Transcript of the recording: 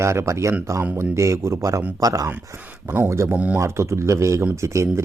పర్యంతాం వందే గురు పరంపరాం. మనోజవం మారుతతుల్యవేగం జితేంద్రియ.